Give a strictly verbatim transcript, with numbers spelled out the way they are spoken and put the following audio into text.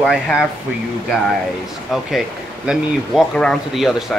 I have for you guys? Okay, let me walk around to the other side.